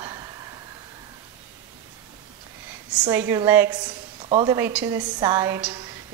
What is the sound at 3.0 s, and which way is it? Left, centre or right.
A woman's voice, centre.